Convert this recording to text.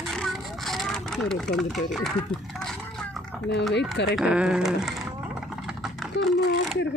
அவர் உட்காந்துட்டாரு. நான் வெயிட் கரெக்டாக.